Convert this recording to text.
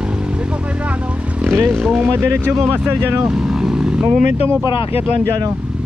Kung madiretso mo, master, dyan oh. Momento mo para akyat lang dyan oh.